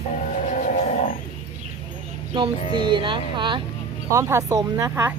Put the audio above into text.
นมสีนะคะ พร้อมผสมนะคะ